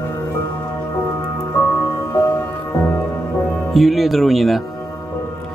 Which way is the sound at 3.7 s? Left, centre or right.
Centre.